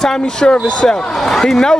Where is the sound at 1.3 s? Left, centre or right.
Centre.